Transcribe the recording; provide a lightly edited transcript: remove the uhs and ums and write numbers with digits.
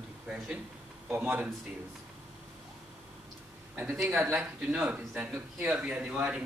Equation for modern steels. And the thing I'd like you to note is that, look, here we are dividing